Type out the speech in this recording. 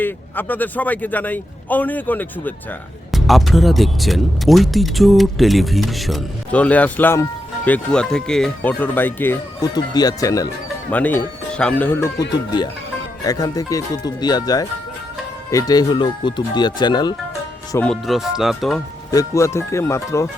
আপনাদের সবাইকে জানাই অনেক অনেক শুভেচ্ছা। আপনারা দেখছেন ঐতিহ্য টেলিভিশন। চলে আসলাম পেকুয়া থেকে মোটর বাইকে কুতুবদিয়া চ্যানেল, মানে সামনে হলো কুতুবদিয়া, এখান থেকে কুতুবদিয়া যায়। এটাই হলো কুতুবদিয়া চ্যানেল, সমুদ্র স্নাত। পেকুয়া থেকে মাত্র